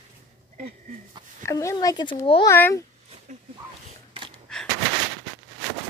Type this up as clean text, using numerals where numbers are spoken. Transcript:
I mean, like it's warm.